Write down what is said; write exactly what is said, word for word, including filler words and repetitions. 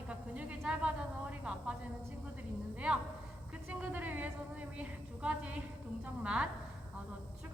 그러니까 근육이 짧아져서 허리가 아파지는 친구들이 있는데요. 그 친구들을 위해서 선생님이 두 가지 동작만 어, 더 추가.